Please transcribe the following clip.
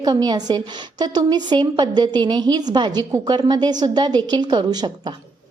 कमी असेल तर तुम्ही सेम पद्धतीने हीच भाजी कुकरमध्ये सुद्धा देखील करू शकता.